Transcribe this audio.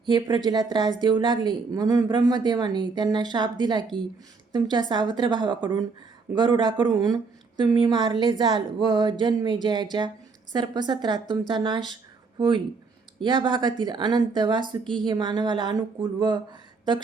हे प्रजेला त्रास देऊ लागले. म्हणून ब्रह्मदेवाने त्यांना शाप दिला की तुमच्या सावत्र भावाकडून गरुडाकडून तुम्ही मारले जाल व जनमेजयाच्या सर्पसत्रात तुमचा नाश होईल. या भागातील अनंत, वासुकी हे मानवाला अनुकूल व.